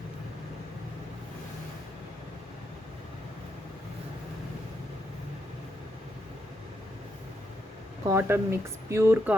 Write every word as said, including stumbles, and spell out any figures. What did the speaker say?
Cotton mix, pure.